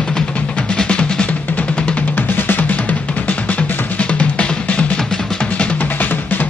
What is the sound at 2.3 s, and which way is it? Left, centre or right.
Music, left.